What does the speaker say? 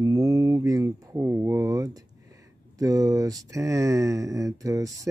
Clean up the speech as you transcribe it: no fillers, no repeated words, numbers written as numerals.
Moving forward, the